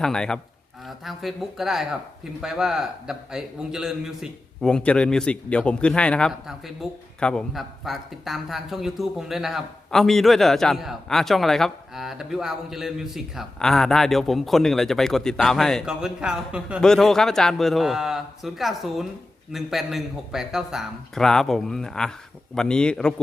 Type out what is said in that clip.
ทางไหนครับ ทาง Facebook ก็ได้ครับ พิมพ์ไปว่าไอ้วงเจริญมิวสิก วงเจริญมิวสิกเดี๋ยวผมขึ้นให้นะครับ ทาง Facebook ครับผม ครับฝากติดตามทางช่อง YouTube ผมด้วยนะครับ เอามีด้วยเหรออาจารย์ มีครับ ช่องอะไรครับ WR วงเจริญมิวสิกครับ ได้เดี๋ยวผมคนหนึ่งเลยจะไปกดติดตามให้ ขอบคุณครับ เบอร์โทรครับอาจารย์เบอร์โทร 0901816893 ครับผมอ่ะวันนี้รบกวน